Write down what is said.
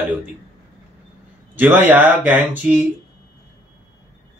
आली होती. जेव्हा या गँगची